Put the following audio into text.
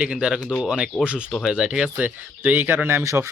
কিন্তু এরা কিন্তু অনেক অসুস্থ হয়ে যায়, ঠিক আছে। তো এই কারণে আমি সব।